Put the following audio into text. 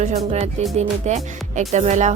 সংক্রান্তির দিনেতে একটা মেলা।